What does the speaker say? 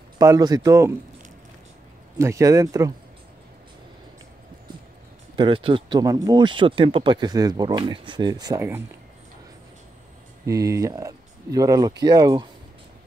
Palos y todo aquí adentro. Pero estos toman mucho tiempo para que se desboronen, se deshagan. Y yo ahora lo que hago.